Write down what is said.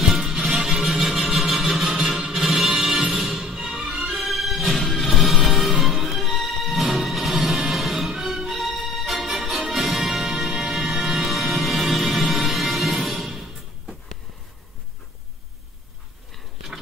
(no speech)